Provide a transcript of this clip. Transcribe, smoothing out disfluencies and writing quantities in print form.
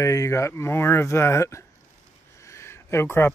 You got more of that outcrop.